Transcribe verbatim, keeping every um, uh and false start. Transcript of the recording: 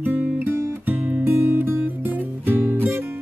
(no speech)